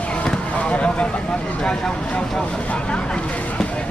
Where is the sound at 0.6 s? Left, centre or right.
Left.